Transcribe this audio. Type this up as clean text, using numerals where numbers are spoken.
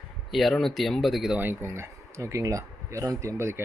280க்கு இதை வாங்கிக்கோங்க. ஓகேங்களா? 280.